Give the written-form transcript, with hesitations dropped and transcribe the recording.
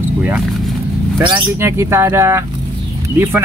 Ya. Selanjutnya kita ada Lifan